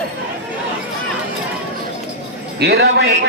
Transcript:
20.